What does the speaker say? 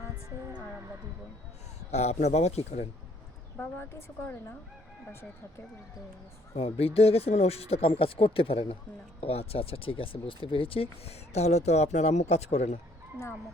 আছে আর আমরা দুই বোন। আপনার বাবা কি করেন? বাবা কিছু করে না, বাসায় থাকে, বৃদ্ধ হয়ে গেছে। ও, বৃদ্ধ হয়ে গেছে মানে অসুস্থ, কাম কাজ করতে পারে না? না। ও আচ্ছা আচ্ছা, ঠিক আছে, বুঝতে পেরেছি। তাহলে তো আপনার আম্মু কাজ করে না? না, আম্মু।